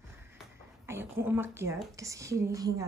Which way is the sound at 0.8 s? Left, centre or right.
Centre.